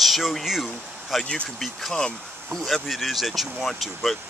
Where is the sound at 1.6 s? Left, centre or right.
Centre.